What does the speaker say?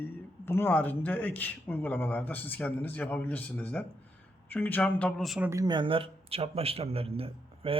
Bunun haricinde ek uygulamalarda siz kendiniz yapabilirsiniz de. Çünkü çarpım tablosunu bilmeyenler çarpma işlemlerinde veya